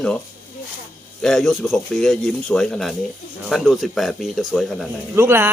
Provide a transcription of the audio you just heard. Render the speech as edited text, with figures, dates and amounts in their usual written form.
หนู แกอายุ 16 ปีก็ยิ้มสวยขนาดนี้ ท่านดู 18 ปีจะสวยขนาดไหน ลูกหลาน